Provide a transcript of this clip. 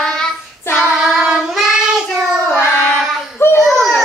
정말 좋아.